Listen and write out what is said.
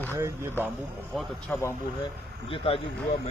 है, ये बाम्बू बहुत अच्छा बाम्बू है। मुझे ताजुब हुआ।